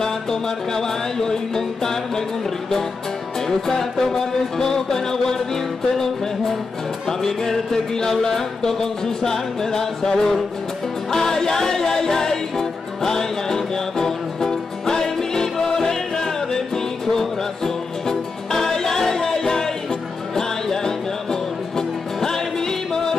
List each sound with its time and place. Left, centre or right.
0.0 s music: centre
3.3 s music: centre
7.1 s music: centre